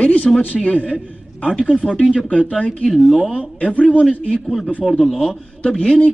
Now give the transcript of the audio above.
मेरी समझ से यह है, आर्टिकल 14 जब कहता है कि law, everyone is equal before the law, तब ये नहीं।